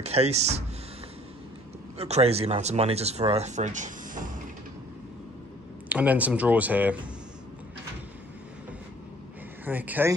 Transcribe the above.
Case. A crazy amount of money just for a fridge. And then some drawers here. Okay.